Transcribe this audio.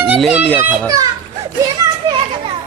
ले लिया था।